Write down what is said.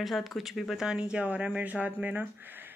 मेरे साथ कुछ भी पता नहीं क्या हो रहा है मेरे साथ में ना।